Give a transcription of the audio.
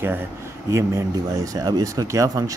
क्या है, ये मेन डिवाइस है। अब इसका क्या फंक्शन।